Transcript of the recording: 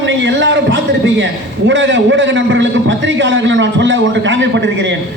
நீங்க எல்லாரும் பார்த்திருப்பீங்க. ஊடக நண்பர்களுக்கும் பத்திரிகையாளர்களும் நான் சொல்ல ஒன்று கடமைப்பட்டிருக்கிறேன்.